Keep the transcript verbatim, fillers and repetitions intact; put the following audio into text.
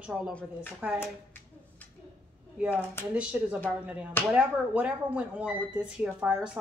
Control over this, okay? Yeah, and this shit is a burden to them. Whatever, whatever went on with this here fire sign.